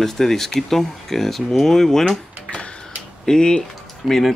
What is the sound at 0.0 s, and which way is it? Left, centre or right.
Speech, centre.